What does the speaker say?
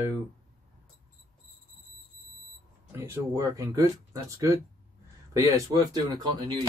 So it's all working good. That's good. But yeah, it's worth doing a continuity.